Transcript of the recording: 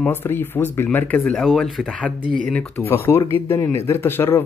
مصري يفوز بالمركز الأول في تحدي انكتوبر. فخور جدا ان قدرت أشرف.